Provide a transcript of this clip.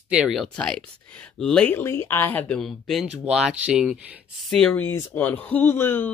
Stereotypes. Lately, I have been binge watching series on Hulu.